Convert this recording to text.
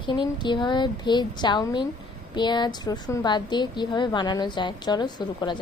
দেখে নিন কীভাবে ভেজ চাউমিন পেঁয়াজ রসুন বাদ দিয়ে কীভাবে বানানো যায়। চলো শুরু করা যাক।